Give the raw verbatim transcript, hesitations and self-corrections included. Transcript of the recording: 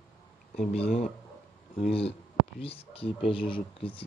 Ebyen, puiske Pè Jojo kritike.